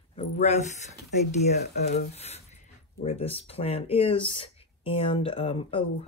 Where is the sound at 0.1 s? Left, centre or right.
Left.